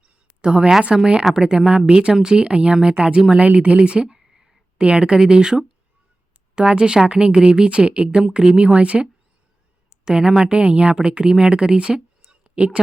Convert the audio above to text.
તો હવે આ સમયે આપણે તેમાં 2 ચમચી અહીંયા મેં તાજી મલાઈ લીધેલી છે તે એડ કરી દઈશું. તો આ જે શાકની ગ્રેવી છે એકદમ ક્રીમી હોય છે, તો એના માટે અહીંયા આપણે ક્રીમ એડ કરી છે. 1